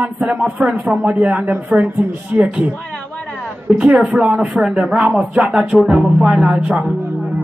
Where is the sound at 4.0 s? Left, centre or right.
Centre.